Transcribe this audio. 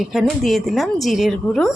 এখানে দিয়ে দিলাম জিরের গুঁড়ো।